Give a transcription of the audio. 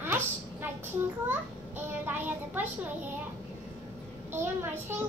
Brush, my tinkler, and I have to brush my hair and my.